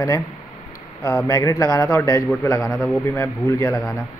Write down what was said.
मैंने मैग्नेट लगाना था और डैशबोर्ड पे लगाना था, वो भी मैं भूल गया लगाना।